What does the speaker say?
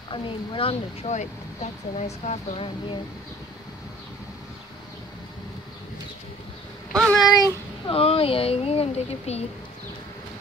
I mean, we're not in Detroit, but that's a nice car for around here. Come on, Maddie. Oh, yeah, you're gonna take a pee.